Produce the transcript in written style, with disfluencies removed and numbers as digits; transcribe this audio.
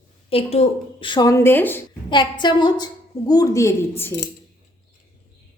একটু সন্দেশ, 1 চামচ গুড় দিয়ে দিচ্ছি।